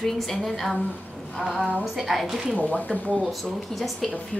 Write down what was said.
Drinks, and then what's that? I give him a water bowl also. He just take a few.